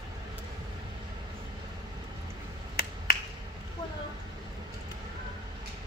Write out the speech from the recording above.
1-0.